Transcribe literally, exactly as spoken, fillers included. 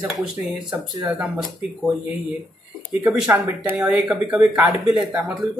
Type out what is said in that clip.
ऐसा कुछ नहीं है। सबसे ज़्यादा मस्ती खोर यही है, ये कभी शांत बैठता नहीं और ये कभी कभी काट भी लेता है, मतलब।